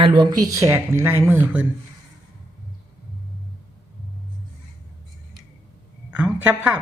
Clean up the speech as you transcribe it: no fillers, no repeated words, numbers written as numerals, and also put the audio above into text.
หลวงพี่แขกนี่ลายมือเพิ่น เอาแคปภาพ